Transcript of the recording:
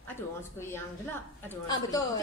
Ada orang suka yang gelap, ada orang suka yang